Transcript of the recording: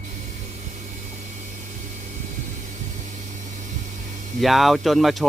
ยาวจนมาช